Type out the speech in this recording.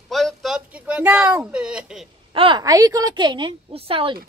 Põe o tanto que aguentar comer. Ó, aí coloquei, né? O sal ali.